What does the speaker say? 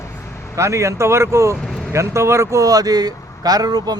కానీ ఎంతవరకు అది కార్యరూపం.